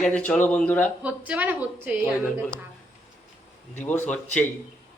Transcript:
ঠিক আছে, চলো বন্ধুরা। হচ্ছে মানে হচ্ছে, এই আনন্দে থাক। ডিভোর্স হচ্ছেই।